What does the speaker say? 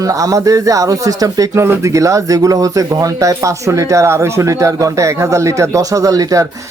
আমাদের যে আরও সিস্টেম টেকনোলজিগুলা, যেগুলো হচ্ছে ঘন্টায় 500 লিটার, 250 লিটার, ঘন্টায় 1000 লিটার, 10,000 লিটার।